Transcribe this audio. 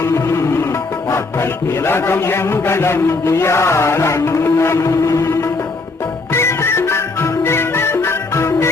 மக்கள் திலகம் எங்கள் எம்ஜிஆர் அண்ணன்.